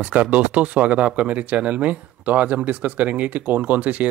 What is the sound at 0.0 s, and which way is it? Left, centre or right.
Speech, right.